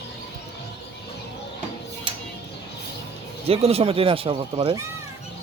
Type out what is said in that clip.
যে কোনো সময় ট্রেন আসা পড়তে পারে।